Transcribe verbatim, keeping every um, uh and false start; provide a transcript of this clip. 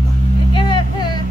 Es que